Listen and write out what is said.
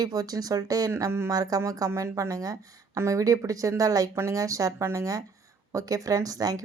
போச்சுன்னு சொல்லிட்டு நம்ம மறக்காமல் கமெண்ட் பண்ணுங்கள். நம்ம வீடியோ பிடிச்சிருந்தால் லைக் பண்ணுங்கள், ஷேர் பண்ணுங்கள். Okay friends, thank you.